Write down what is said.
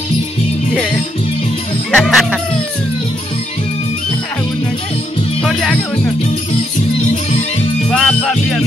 बाबा।